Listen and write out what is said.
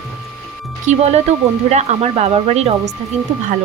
কি বলো তো বন্ধুরা, আমার বাবার বাড়ির অবস্থা কিন্তু ভালো।